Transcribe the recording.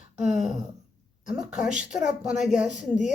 Ama karşı taraf bana gelsin diye.